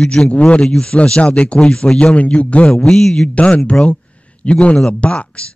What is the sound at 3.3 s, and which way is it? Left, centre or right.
Speech, left.